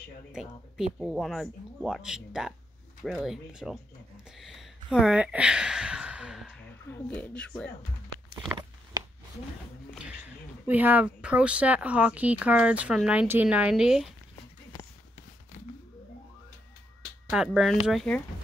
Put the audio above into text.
think people want to watch that, really. So, alright. Gauge whip. We have ProSet hockey cards from 1990. Pat Burns right here.